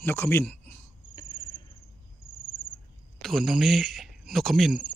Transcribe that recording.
นกขมิ้น ส่วนตรงนี้นกขมิ้น